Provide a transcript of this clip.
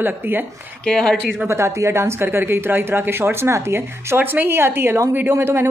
लगती है कि हर चीज़ में बताती है, डांस कर करके इतरा इतरा के शॉर्ट्स में आती है, शॉर्ट्स में ही आती है, लॉन्ग वीडियो में तो मैंने।